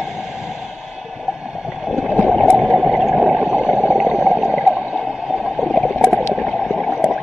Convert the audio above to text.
(no speech)